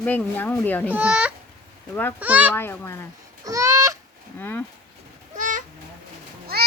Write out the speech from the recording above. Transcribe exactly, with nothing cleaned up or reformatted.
เบ่งยังเดียวนี่ แต่ว่าคนว่ายออกมานะ อ่ะ